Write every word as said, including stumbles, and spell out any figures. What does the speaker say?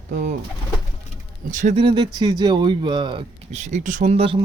তো সেদিনে দেখছি যে ওই একটু সন্ধ্যা সন্ধ্যা।